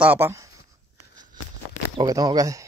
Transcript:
tapa, porque tengo que